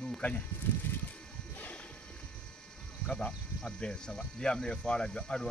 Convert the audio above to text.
Kaɲɛ. Kaba a bɛɛ saba. Liya me fara jo ado.